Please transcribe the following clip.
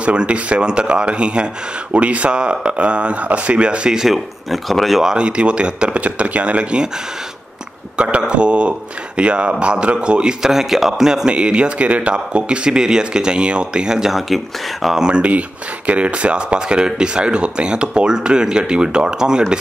77 तक आ रही हैं। उड़ीसा 80-82 से खबरें जो आ रही थी वो 73-75 की आने लगी हैं। कटक हो या भाद्रक हो, इस तरह के अपने अपने एरियाज़ के रेट आपको किसी भी एरियाज़ के चाहिए होते हैं जहाँ की मंडी के रेट से आसपास के रेट डिसाइड होते हैं, तो poultryindiatv.com या।